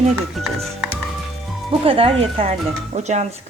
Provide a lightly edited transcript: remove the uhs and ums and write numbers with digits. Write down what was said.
Dökeceğiz. Bu kadar yeterli. Ocağımızı